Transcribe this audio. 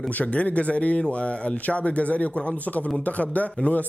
المشجعين الجزائريين والشعب الجزائري يكون عنده ثقة في المنتخب ده انه.